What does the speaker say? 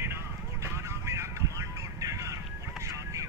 उठाना मेरा commando dagger और छाती।